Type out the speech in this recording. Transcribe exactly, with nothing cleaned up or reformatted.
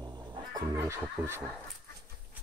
금룡소불소.